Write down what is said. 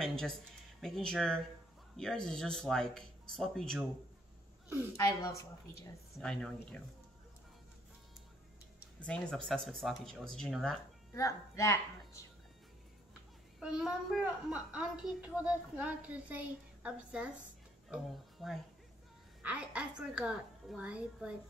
And just making sure yours is just like Sloppy Joe. I love Sloppy Joes. I know you do. Zane is obsessed with Sloppy Joes. Did you know that? Not that much. Remember, my auntie told us not to say obsessed? Oh, why? I forgot why, but.